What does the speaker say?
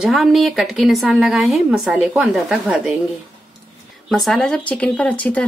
जहां हमने ये कट के निशान लगाए हैं मसाले को अंदर तक भर देंगे। मसाला जब चिकन पर अच्छी तरह